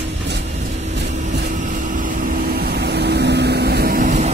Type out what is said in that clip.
(no speech)